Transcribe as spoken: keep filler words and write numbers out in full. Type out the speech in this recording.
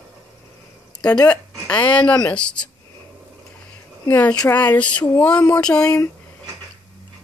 Gonna do it, and I missed. I'm gonna try this one more time.